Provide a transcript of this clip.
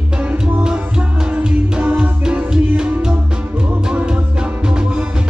Hermosa, linda vas creciendo como los campos.